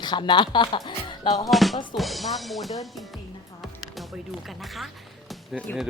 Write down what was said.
ค่ะนะ แล้วห้องก็สวยมาก modern จริง ๆนะคะ เราไปดูกันนะคะ หิว